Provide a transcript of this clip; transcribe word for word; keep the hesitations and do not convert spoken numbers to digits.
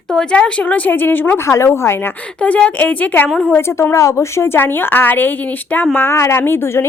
তো যাই হোক, সেগুলো সেই জিনিসগুলো ভালোও হয় না। তো যাই হোক, এই যে কেমন হয়েছে তোমরা অবশ্যই জানিও। আর এই জিনিসটা মা আর আমি দুজনে।